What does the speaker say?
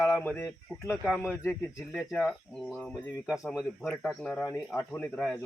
काळामध्ये कुठलं काम जे की जिल्ह्याच्या म्हणजे विकासामध्ये भर टाकणारं आणि आठवणीत राहायचं?